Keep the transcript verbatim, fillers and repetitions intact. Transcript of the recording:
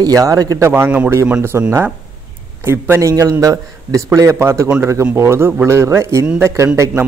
யாருக்கிட்ட வாங்க முடியும்னு சொன்னால், இப்போ நீங்கள் இந்த டிஸ்பிளேயை பார்த்து கொண்டிருக்கும் போது விழுகிற இந்த கண்டெக்ட்.